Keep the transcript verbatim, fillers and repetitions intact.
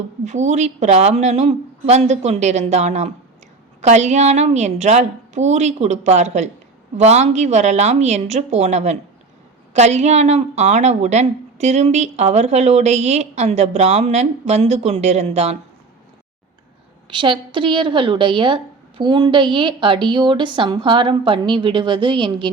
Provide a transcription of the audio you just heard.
பூரி பிராமணனும் வந்து கொண்டிருந்தானாம். கல்யாணம் என்றால் பூரி கொடுப்பார்கள், வாங்கி வரலாம் என்று போனவன். கல்யாணம் ஆனவுடன் திரும்பி அவர்களோடேயே அந்த பிராமணன் வந்து கொண்டிருந்தான். க்ஷத்திரியர்களுடைய பூண்டையே அடியோடு சம்ஹாரம் பண்ணி விடுவது என்கின்ற.